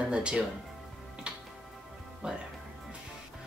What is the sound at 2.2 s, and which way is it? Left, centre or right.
Speech, right.